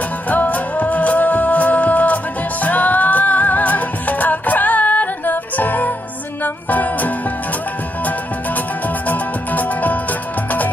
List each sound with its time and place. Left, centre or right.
0.3 s music: left
8.5 s music: left